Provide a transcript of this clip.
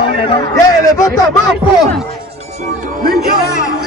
E aí, levanta a mão, porra!